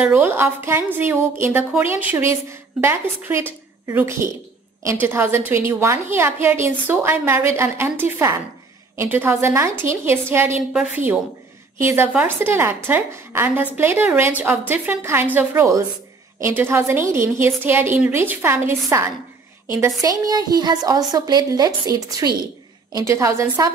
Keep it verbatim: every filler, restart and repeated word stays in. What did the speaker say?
The role of Kang Ji-wook in the Korean series Backstreet Rookie. In two thousand twenty-one, he appeared in So I Married an Anti-Fan. In two thousand nineteen, he starred in Perfume. He is a versatile actor and has played a range of different kinds of roles. In two thousand eighteen, he starred in Rich Family Son. In the same year, he has also played Let's Eat three. In two thousand seven,